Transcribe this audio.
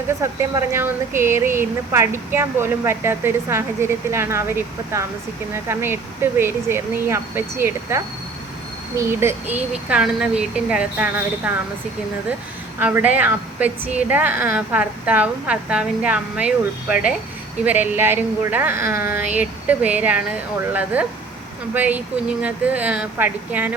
സത്യം പറഞ്ഞാൽ ഒന്ന് കയറി ഇരുന്ന് പഠിക്കാൻ പോലും പറ്റാത്തൊരു സാഹചര്യത്തിലാണ് അവരിപ്പോൾ താമസിക്കുന്നത്. കാരണം 8 പേര് ചേർന്ന് ഈ അപ്പച്ചി എടുത്ത വീട്, ഈ കാണുന്ന വീട്ടിന്റെ അകത്താണ് അവർ താമസിക്കുന്നത്. അവിടെ അപ്പച്ചിയുടെ ഭർത്താവും ഭർത്താവിന്റെ അമ്മയും ഉൾപ്പെടെ ഇവരെല്ലാവരും കൂടെ 8 പേരാണ് ഉള്ളത്. അപ്പോൾ ഈ കുഞ്ഞുങ്ങൾക്ക് പഠിക്കാനോ.